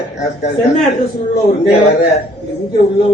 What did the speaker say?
Chennai address உள்ளவருக்கு இங்க வர்ற இங்க உள்ள.